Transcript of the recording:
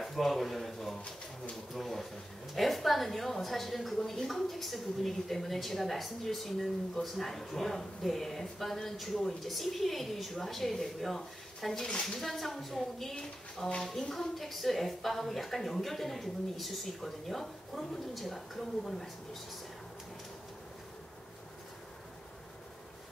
FBAR 관련해서 하는 뭐 그런 거 말씀하신 거예요? FBAR는요, 사실은 그거는 income tax 부분이기 때문에 제가 말씀드릴 수 있는 것은 아니고요. 네, FBAR는 주로 이제 CPA들이 주로 하셔야 되고요. 단지 유산 상속이 income tax FBAR하고 약간 연결되는 부분이 있을 수 있거든요. 그런 분들은 제가 그런 부분을 말씀드릴 수 있어요. 네.